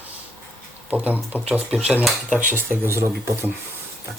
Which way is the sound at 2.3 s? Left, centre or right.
Right.